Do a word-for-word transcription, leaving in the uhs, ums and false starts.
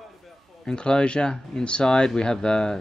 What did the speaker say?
enclosure. Inside we have a